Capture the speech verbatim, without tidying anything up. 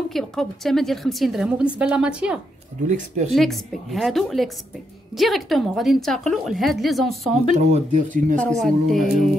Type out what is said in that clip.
كيبقاو بالثمن ديال خمسين درهم. وبالنسبة la matière؟ هادو l'expert. L'expé، هادو l'expé. Directement غادي ننتقلوا لهاد les ensembles. trois D أختي، الناس كيسولونا عليهم.